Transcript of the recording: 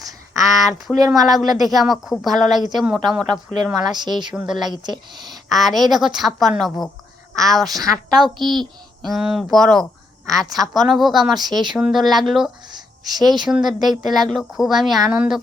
আর ফুলের মালাগুলো দেখে আমার খুব ভালো লাগছে, মোটা মোটা ফুলের মালা, সেই সুন্দর লাগছে। আর এই দেখো 56 ভোগ, আর ষাঁড়টাও কি বড়। আর 56 ভোগ আমার সেই সুন্দর লাগলো, সেই সুন্দর দেখতে লাগলো, খুব আমি আনন্দ।